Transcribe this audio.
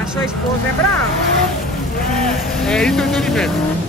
A sua esposa é brava. É entretenimento.